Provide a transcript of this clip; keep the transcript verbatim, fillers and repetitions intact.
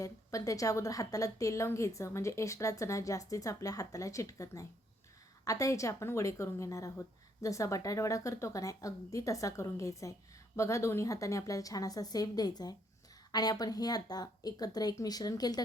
पण त्याच्या अगोदर हाताला तेल लावून घ्यायचं, म्हणजे एक्स्ट्रा चणा जास्तीच आपल्या हाताला चिटकत नाही. आता ह्याचे आपण वडे करून घेणार आहोत. जसा बटाटावडा करतो का नाही अगदी तसा करून घ्यायचा आहे. बघा दोन्ही हाताने आपल्याला छान असा सेप द्यायचा आहे. आणि आपण हे आता एकत्र एक मिश्रण केलं.